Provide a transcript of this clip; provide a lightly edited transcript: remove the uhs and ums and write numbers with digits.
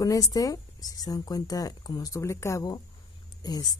Con este, si se dan cuenta, como es doble cabo,